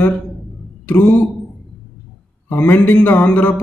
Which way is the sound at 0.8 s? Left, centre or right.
Left.